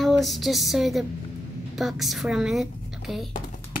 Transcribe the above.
I was just saw the box for a minute, okay.